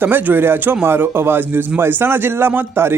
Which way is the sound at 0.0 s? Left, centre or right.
Right.